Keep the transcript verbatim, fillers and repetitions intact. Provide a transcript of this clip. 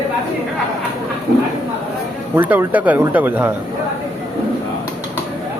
उलटा उलटा कर, उलटा कर. हां.